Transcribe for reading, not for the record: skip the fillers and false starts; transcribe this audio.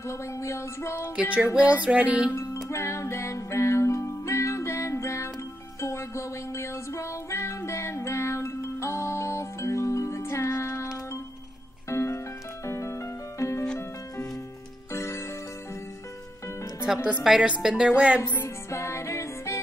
Glowing wheels roll Get your wheels ready. Round and round, round and round. Four glowing wheels roll round and round, all through the town. Let's help the spiders spin their webs. Big spiders spin.